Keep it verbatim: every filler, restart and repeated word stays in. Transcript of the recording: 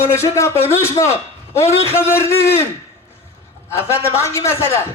Konuşurken konuşma. Onun haberini ver. Efendim hangi mesele?